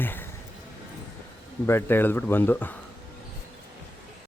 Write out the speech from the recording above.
ಬೆಟ್ಟ ಇಳಿದ್ಬಿಟ್ಟು ಬಂದು.